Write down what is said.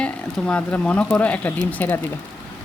তোমাদের মনে করো একটা ডিম ছেড়া দিবা।